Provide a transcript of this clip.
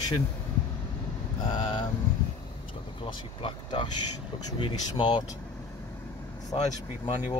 It's got the glossy black dash, looks really smart. 5-speed manual.